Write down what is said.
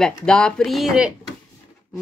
Beh, da aprire.